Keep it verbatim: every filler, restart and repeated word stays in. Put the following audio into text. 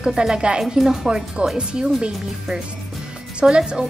Ko talaga and hino-hoard ko is yung Baby First. So, let's open.